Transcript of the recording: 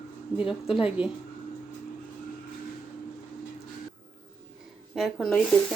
বিরক্ত লাগে। এখন ঈদের।